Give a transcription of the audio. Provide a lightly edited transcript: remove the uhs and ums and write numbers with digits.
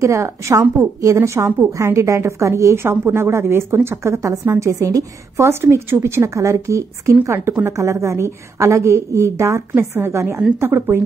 దగ్గర షాంపూ, ఏదైనా shampoo, handy dandruff కానీ ఏ షాంపూ ఉన్నా కూడా అది వేసుకొని చక్కగా తలస్నానం చేసేయండి. ఫస్ట్ మీకు చూపించిన కలర్కి స్కిన్ అంటుకున్న కలర్ కానీ అలాగే ఈ డార్క్నెస్ కానీ అంతా కూడా పోయింది.